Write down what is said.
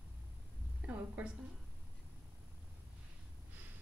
No, of course not.